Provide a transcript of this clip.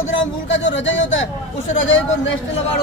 ग्राम वूल का जो रजाई होता है उस रजाई को नेशनल अवार्ड।